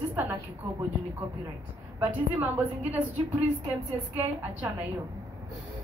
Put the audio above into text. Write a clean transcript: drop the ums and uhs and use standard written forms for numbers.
Register na KECOBO juu ni copyright. But hizi mambo zingine sijui PRISK, MCSK, achana hiyo.